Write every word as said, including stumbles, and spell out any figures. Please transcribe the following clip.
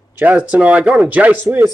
Jazz tonight, going to Jay Swiss.